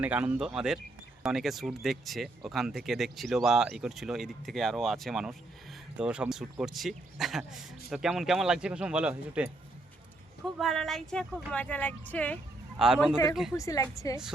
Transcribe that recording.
অনেক আনন্দ আমাদের। অনেকে শ্যুট দেখছে, ওখান থেকে দেখছিল বা ই করছিল, এদিক থেকে আরও আছে মানুষ, তো সব শ্যুট করছি। তো কেমন কেমন লাগছে কুসুম বলো শ্যুটে? খুব ভালো লাগছে, খুব মজা লাগছে, আর বন্ধুদেরকে খুব খুশি লাগছে।